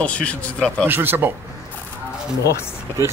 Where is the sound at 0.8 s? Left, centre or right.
Right.